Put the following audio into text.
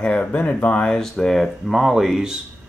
Have been advised that Molly's